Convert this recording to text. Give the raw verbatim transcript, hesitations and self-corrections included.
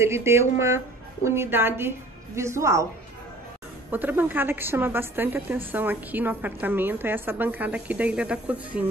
Ele deu uma unidade visual. Outra bancada que chama bastante atenção aqui no apartamento é essa bancada aqui da ilha da cozinha.